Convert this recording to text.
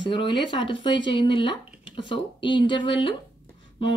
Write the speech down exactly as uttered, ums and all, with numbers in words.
സീറോയിലെ satisfy ചെയ്യുന്നില്ല. So ഈ ഇന്റർവെല്ലും.